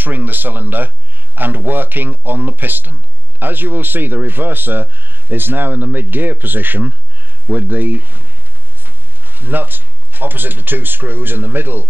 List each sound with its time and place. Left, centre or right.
0.0 s speech: right